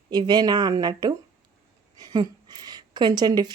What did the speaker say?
ఇవేనా అన్నట్టు కొంచెం.